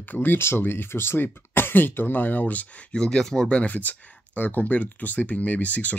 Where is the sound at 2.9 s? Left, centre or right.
Centre.